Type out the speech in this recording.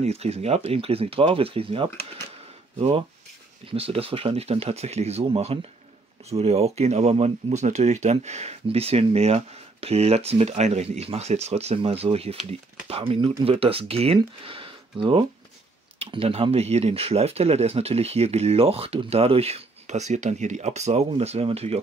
Jetzt kriege ich es nicht ab, eben kriege ich es nicht drauf, jetzt kriege ich es nicht ab. So, ich müsste das wahrscheinlich dann tatsächlich so machen. Das würde ja auch gehen, aber man muss natürlich dann ein bisschen mehr Platz mit einrechnen. Ich mache es jetzt trotzdem mal so, hier für die paar Minuten wird das gehen. So, und dann haben wir hier den Schleifteller, der ist natürlich hier gelocht und dadurch passiert dann hier die Absaugung. Das werden wir natürlich auch